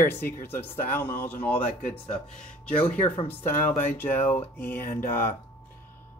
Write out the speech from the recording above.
Secrets of style, knowledge, and all that good stuff. Joe here from Style by Joe, and